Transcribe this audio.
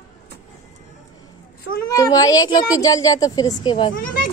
तुम एक लोग की जल जाए तो फिर इसके बाद।